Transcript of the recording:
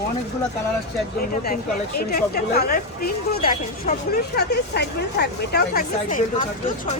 অনেকগুলো কালার আসছে, একদম নতুন কালেকশন এটা একটা সবগুলো। কালার, প্রিন্টগুলো দেখেন, সবগুলোর সাথে সাইড বেল্ট থাকবে। এটাও থাকবে same, side belt ও মাত্র থাকবে।